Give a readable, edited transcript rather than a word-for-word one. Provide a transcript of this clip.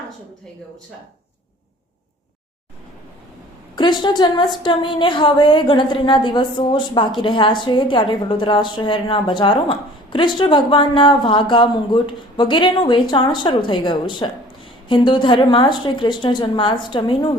શરૂ થઈ ગયું છે. કૃષ્ણ જન્માષ્ટમીને હવે ગણતરીના દિવસો જ બાકી રહ્યા છે, ત્યારે વડોદરા શહેરના બજારોમાં કૃષ્ણ ભગવાનના વાઘા, મુંગુટ વગેરેનું વેચાણ શરૂ થઈ ગયું છે. હિન્દુ ધર્મમાં શ્રી કૃષ્ણ જન્માષ્ટમીનું